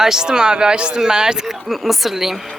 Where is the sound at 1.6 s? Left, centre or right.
Centre.